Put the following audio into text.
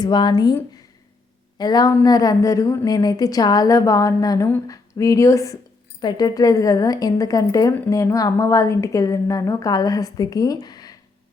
Vani. ఎలా ఉన్నారు అందరూ? నేనైతే చాలా బాగున్నాను. వీడియోస్ పెట్టట్లేదు కదా, ఎందుకంటే నేను అమ్మ వాళ్ళ ఇంటికి వెళ్ళున్నాను కాళహస్తికి.